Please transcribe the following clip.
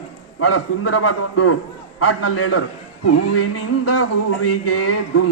ಬಹಳ ಸುಂದರವಾದ ಒಂದು ಹಾಡಿನಲ್ಲಿ ಹೇಳೋರು, ಹೂವಿನಿಂದ ಹೂವಿಗೆ.